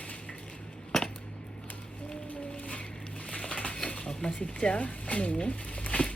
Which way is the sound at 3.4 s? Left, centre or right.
Left.